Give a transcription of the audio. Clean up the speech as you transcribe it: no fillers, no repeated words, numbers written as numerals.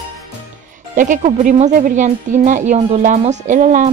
Ya que cubrimos de brillantina y ondulamos el alambre.